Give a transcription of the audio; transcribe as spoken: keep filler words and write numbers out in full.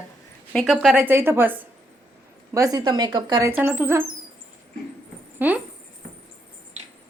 Makeup करायचा इथं बस बस इथं मेकअप करायचा ना तुझा. हम्म?